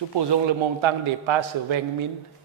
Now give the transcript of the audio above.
Supposons le montant dépasse 20 000.